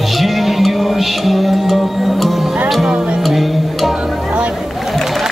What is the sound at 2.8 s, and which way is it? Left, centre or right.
Music, right.